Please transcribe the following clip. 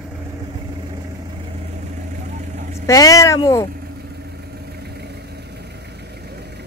Espera, amor.